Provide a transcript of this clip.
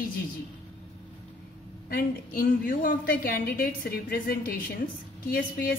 And in view of the candidates' representations, TSPSC